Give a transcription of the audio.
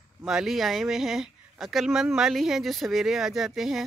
माली आए हुए हैं, अक्लमंद माली हैं जो सवेरे आ जाते हैं।